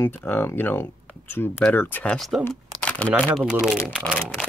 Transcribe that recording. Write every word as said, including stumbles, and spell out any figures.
Um, you know, to better test them. I mean, I have a little um,